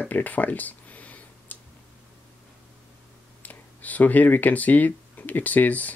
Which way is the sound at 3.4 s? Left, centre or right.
Left.